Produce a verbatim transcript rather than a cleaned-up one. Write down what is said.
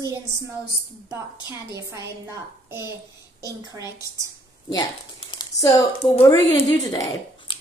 Sweden's most bought candy, if I am not uh, incorrect. Yeah. So, but what we're gonna do today